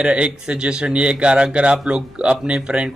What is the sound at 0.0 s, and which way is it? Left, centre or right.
Speech, right.